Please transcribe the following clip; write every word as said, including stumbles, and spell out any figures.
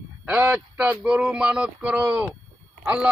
একটা গরু মানত করো আল্লাহ।